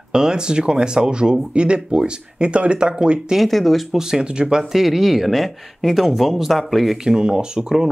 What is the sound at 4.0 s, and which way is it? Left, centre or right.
Speech, centre.